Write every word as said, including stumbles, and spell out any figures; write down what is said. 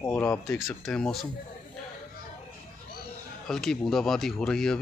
और आप देख सकते हैं मौसम, हल्की बूंदाबांदी हो रही है अभी।